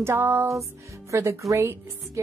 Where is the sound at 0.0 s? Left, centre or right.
Right.